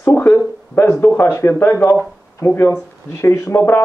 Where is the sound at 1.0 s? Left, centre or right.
Left.